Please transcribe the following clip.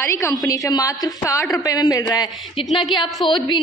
हमारी कंपनी से मात्र 60 रुपये में मिल रहा है, जितना कि आप सोच भी।